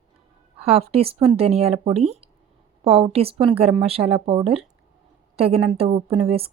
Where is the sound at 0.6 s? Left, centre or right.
Right.